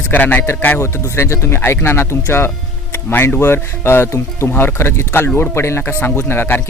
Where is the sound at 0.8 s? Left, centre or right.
Left.